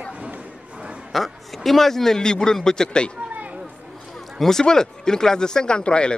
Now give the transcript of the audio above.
Ah, imagine lii bu doon bëccëg tey, musiba la, une classe de 53 élèves.